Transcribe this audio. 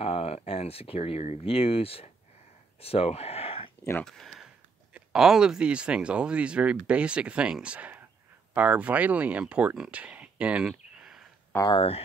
And security reviews. So, you know, all of these things, all of these very basic things are vitally important in our